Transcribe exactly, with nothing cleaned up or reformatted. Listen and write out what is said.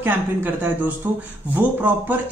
Campaign करता है दोस्तों, वो प्रॉपर।